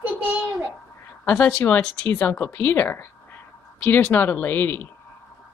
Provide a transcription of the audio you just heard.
To do it. I thought you wanted to tease Uncle Peter. Peter's not a lady.